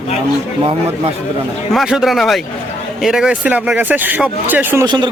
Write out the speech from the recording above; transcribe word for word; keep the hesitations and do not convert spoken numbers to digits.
নাম মোহাম্মদ মাসুদ রানা। মাসুদ রানা ভাই, এর আগে এসেছিলাম আপনার কাছে সবচেয়ে সুন্দর সুন্দর।